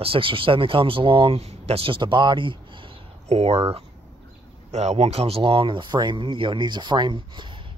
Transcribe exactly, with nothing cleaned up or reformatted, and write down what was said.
A six or seven comes along, that's just a body, or uh, one comes along and the frame, you know, needs a frame.